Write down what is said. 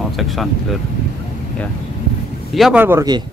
Mau cek sound, lur. Ya. Iki apa, Pur, iki?